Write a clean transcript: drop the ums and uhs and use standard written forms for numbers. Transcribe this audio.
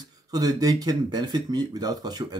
so that they can benefit me without cost you.